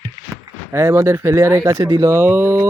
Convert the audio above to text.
এই আমাদের প্লেয়ারের কাছে দিল।